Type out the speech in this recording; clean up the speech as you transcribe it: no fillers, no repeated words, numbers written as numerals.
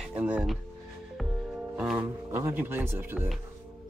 And then, I don't have any plans after that.